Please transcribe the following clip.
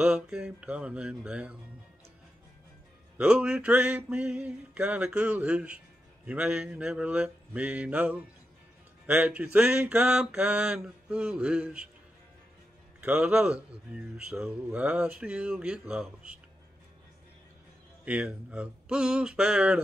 Love came tumbling down. Though you treat me kind of coolish, you may never let me know that you think I'm kind of foolish. 'Cause I love you so, I still get lost in a fool's paradise.